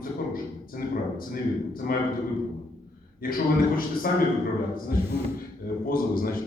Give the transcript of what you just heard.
Це порушення, це неправильно, це невірно, це має бути виправлено. Якщо ви не хочете самі виправляти, значить будуть позови, значить.